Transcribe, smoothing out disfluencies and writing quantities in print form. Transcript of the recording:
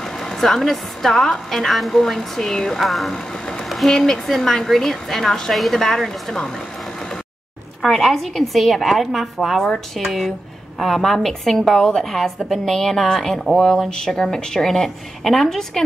So I'm going to stop and I'm going to hand mix in my ingredients, and I'll show you the batter in just a moment. All right, as you can see, I've added my flour to my mixing bowl that has the banana and oil and sugar mixture in it. And I'm just going